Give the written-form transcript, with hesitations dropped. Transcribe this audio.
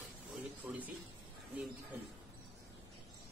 और ये थोड़ी सी नीम की खली।